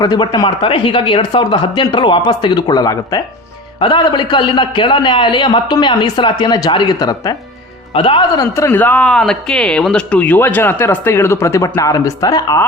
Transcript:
ಪ್ರತಿಭಟನೆ ಮಾಡ್ತಾರೆ. ಹೀಗಾಗಿ 2018ರಲ್ಲಿ ವಾಪಸ್ ತೆಗೆದುಕೊಳ್ಳಲಾಗುತ್ತೆ. ಅದಾದ ಬಳಿಕ ಅಲ್ಲಿನ ಕೆಳ ನ್ಯಾಯಾಲಯ ಮತ್ತೊಮ್ಮೆ ಆ ಮೀಸಲಾತಿಯನ್ನು ಜಾರಿಗೆ ತರುತ್ತೆ. ಅದಾದ ನಂತರ ನಿಧಾನಕ್ಕೆ ಒಂದಷ್ಟು ಯುವ ಜನತೆ ರಸ್ತೆಗಿಳಿದು ಪ್ರತಿಭಟನೆ ಆರಂಭಿಸ್ತಾರೆ. ಆ